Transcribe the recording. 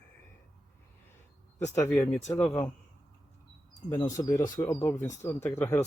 Zostawiłem je celowo. Będą sobie rosły obok, więc one tak trochę.